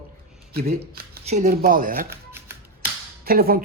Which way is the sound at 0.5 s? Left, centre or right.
Right.